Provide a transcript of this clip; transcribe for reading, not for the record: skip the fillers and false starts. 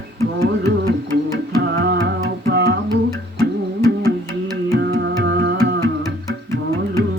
বলো কোথাও পাবো খুঁজিয়া, বলো।